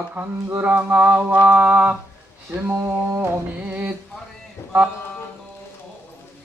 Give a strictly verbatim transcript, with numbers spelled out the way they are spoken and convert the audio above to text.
かんずら川下見。